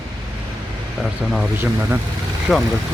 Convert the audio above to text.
Ertan abicim benim. Şu anda.